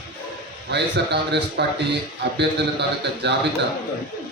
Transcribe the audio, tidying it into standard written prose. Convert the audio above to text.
YSR Congress party అభ్యర్థుల తాలూకా జాబితా.